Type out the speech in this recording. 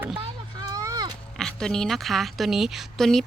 อ่ะตัวนี้นะคะ ตัวนี้